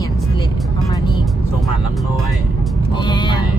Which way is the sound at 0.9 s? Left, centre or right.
Centre.